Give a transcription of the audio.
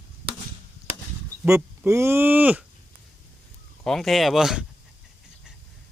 บึบปื้อ ของแท้บ่